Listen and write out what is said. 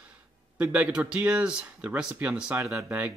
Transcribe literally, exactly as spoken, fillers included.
Big bag of tortillas, the recipe on the side of that bag.